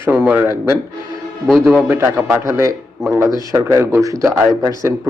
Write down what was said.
সময় মনে রাখবেন, বৈধভাবে টাকা পাঠালে বাংলাদেশ সরকারের ঘোষিত 2.5%